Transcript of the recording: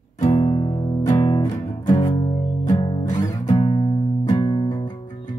(no speech)